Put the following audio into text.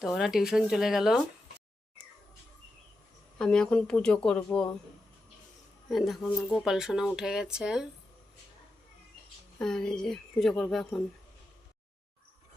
তো ওরা টিউশন চলে গেল, আমি এখন পুজো করব। দেখো আমার গোপাল সোনা উঠে গেছে, আর এই যে পুজো করবো এখন।